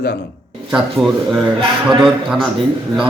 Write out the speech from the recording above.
জানন। চাঁদপুর সদর থানাধীন।